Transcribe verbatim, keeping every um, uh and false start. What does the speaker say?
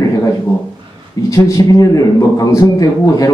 해가지고 이천십이 년을 뭐 강성대구 해로.